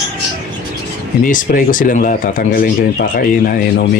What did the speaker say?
Ini-spray ko silang lahat. Tatanggalin ko yung pakainan, inumin.